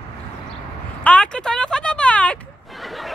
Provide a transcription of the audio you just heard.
Arka tarafa da bak.